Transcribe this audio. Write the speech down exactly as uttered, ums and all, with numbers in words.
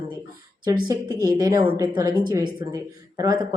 చెడు శక్తికి ఏదైనా ఉంటే తొలగించి వేస్తుంది. తర్వాత.